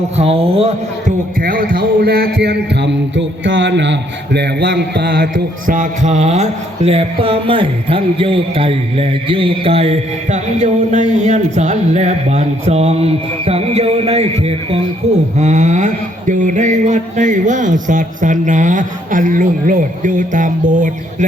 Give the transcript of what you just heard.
เขา ทุกแถวเถาและเทียนธรรม ทุกฐานะและวังป่าทุกสาขา และป่าไม้ทั้งอยู่ใกล้และอยู่ไกล ทั้งอยู่ในเฮือนซานและบ้านซอง ทั้งอยู่ในเขตปองคูหา อยู่ในวัดในวาศาสนา อันรุ่งโรจน์อยู่ตามโบสถ์